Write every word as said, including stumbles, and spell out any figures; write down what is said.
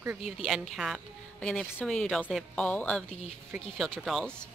Review of the end cap. Again, they have so many new dolls. They have all of the Freaky Field Trip dolls.